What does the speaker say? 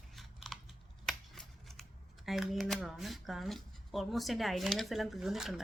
ഐലൈനറാണ്. കാരണം ഓൾമോസ്റ്റ് എന്റെ ഐലൈനേഴ്സ് എല്ലാം തീർന്നിട്ടുണ്ട്.